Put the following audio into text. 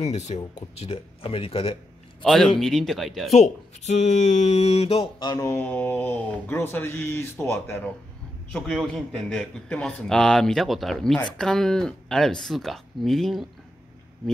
んですよ、こっちで、アメリカで。あ、でもみりんって書いてある。そう、普通の、grocery store って食料品店で売ってますんで。ああ、見たことある。蜜柑、あれ、酢か。みりん。